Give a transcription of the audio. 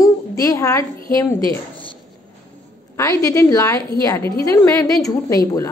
They had him there. I didn't lie, he added. He said, मैंने झूठ नहीं बोला।